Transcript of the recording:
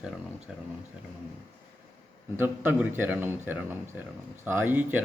శరణం శరణం శరణం. దత్త గురు చరణం శరణం శరణం. సాయి చరణం.